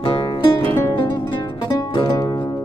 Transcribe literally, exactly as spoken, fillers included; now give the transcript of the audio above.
(no speech)